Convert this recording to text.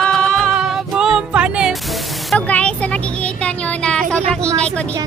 Boom! Panel! So guys, so nakikita nyo na sobrang ingay ko dito.